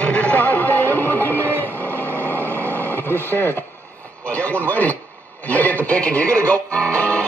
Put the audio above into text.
Get one ready. You get the pick and you're gonna go.